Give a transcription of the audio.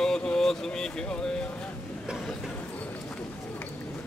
と罪極れ。